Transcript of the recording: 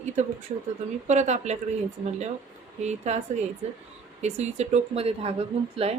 इथं बघू शकता तुम्ही, परत आपल्याकडे घ्यायचं म्हणल्यावर हे इथं असं घ्यायचं, हे सुईचं टोकमध्ये धागा गुंतलाय.